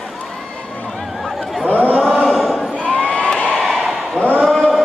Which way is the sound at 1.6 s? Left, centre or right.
Left.